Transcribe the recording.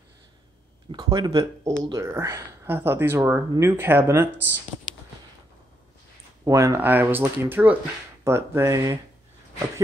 And quite a bit older. I thought these were new cabinets when I was looking through it, but they appear